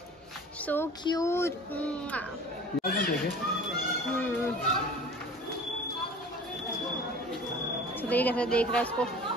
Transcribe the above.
So cute. तो देखिए कैसे देख रहा है उसको।